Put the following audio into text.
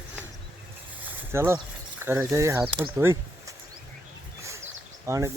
ચલો ઘરે જઈએ, હાથ પગ ધોઈ પાણી.